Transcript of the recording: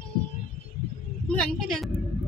मोजाङै फैदों।